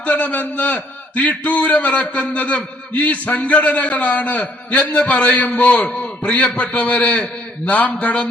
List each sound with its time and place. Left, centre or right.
0.0 s a man's voice: centre